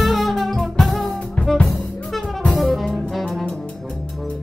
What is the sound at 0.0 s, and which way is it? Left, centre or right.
Music, centre.